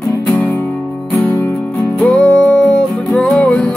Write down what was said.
Both are growing.